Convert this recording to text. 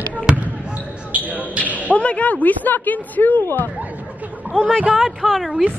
Oh my god, we snuck in too. Oh my god, Connor, we